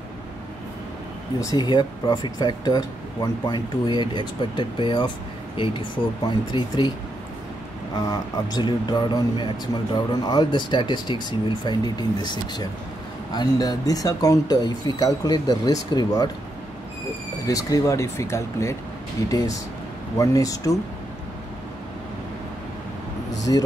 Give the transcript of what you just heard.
You see here profit factor 1.28, expected payoff 84.33, absolute drawdown, maximal drawdown, all the statistics you will find it in this section. And this account, if we calculate the risk reward, if we calculate, it is 1:0.